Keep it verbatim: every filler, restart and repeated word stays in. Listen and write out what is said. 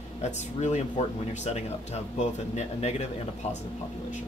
That's really important when you're setting up to have both a, ne- a negative and a positive population.